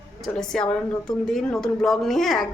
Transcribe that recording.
চলে এসেছি আবার নতুন দিন, নতুন ব্লগ নিয়ে।